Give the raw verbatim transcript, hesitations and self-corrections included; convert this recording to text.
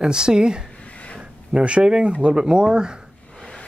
And see, no shaving, a little bit more.